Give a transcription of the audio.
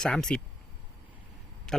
30 ต